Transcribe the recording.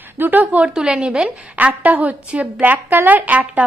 দুটো ফোর তুলে নেবেন, একটা হচ্ছে ব্ল্যাক কালার, একটা